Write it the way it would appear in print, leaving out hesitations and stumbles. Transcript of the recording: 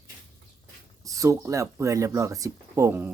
สุกแล้วเปื่อยเรียบร้อยก็สิป่ง